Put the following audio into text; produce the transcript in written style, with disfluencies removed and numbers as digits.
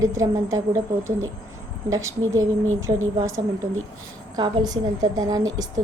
దరిద్రం అంతా కూడా పోతుంది. లక్ష్మీదేవి మీ ఇంట్లో నివాసం ఉంటుంది. కావలసినంత ధనాన్ని ఇస్తుంది.